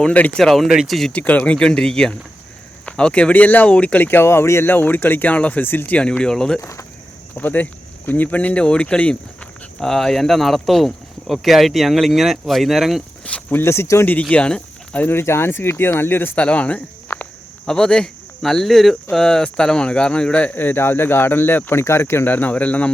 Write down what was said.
റൗണ്ടടിച്ച് റൗണ്ടടിച്ച് ചുറ്റി കറങ്ങിക്കൊണ്ടിരിക്കുകയാണ്. അവൾക്ക് എവിടെയെല്ലാം ഓടിക്കളിക്കാവോ അവിടെയെല്ലാം ഓടിക്കളിക്കാനുള്ള ഫെസിലിറ്റിയാണ് ഇവിടെ ഉള്ളത്. അപ്പോഴത്തെ കുഞ്ഞിപ്പെണ്ണിന്റെ ഓടിക്കളിയും എന്റെ നടത്തവും ഒക്കെ ആയിട്ട് ഞങ്ങളിങ്ങനെ വൈകുന്നേരം ഉല്ലസിച്ചുകൊണ്ടിരിക്കുകയാണ്. അതിനൊരു ചാൻസ് കിട്ടിയ നല്ലൊരു സ്ഥലമാണ്. അപ്പോൾ അതെ, നല്ലൊരു സ്ഥലമാണ്. കാരണം ഇവിടെ രാവിലെ ഗാർഡനിലെ പണിക്കാരൊക്കെ ഉണ്ടായിരുന്നു. അവരെല്ലാം.